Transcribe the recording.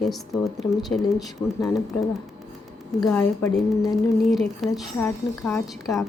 స్తోత్రం చెల్లించుకుంటున్నాను ప్రభా. గాయపడిన నన్ను నీ రెక్కల చాటును కాచి.